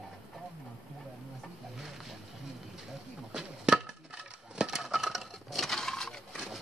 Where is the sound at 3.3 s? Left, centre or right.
Centre.